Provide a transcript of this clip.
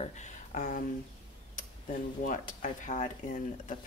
Than what I've had in the